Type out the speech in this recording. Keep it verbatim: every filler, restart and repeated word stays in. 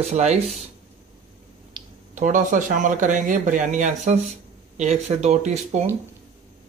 Slice. थोड़ा सा शामिल करेंगे बिरयानी एसेंस, एक से दो टीस्पून।